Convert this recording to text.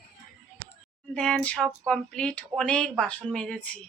ধ্যান সব কমপ্লিট, অনেক বাসন মেজেছি।